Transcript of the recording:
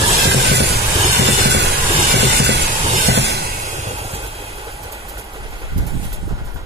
(no speech)